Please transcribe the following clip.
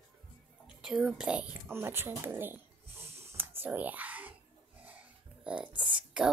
To play on my trampoline. So yeah, let's go.